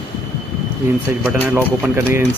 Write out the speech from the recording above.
ये inside button है lock open करने के।